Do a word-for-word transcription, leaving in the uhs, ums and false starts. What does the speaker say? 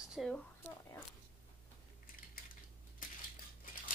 Too. So yeah.